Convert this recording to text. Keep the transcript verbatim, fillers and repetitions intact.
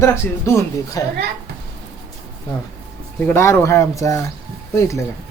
द्राक्ष धुवून दे खाया. हा, तिकडं आरो आहे आमचा, बघितलं का?